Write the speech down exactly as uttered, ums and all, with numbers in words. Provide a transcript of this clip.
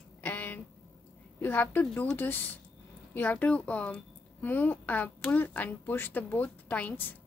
And you have to do this, you have to um, move, uh, pull and push the both tines.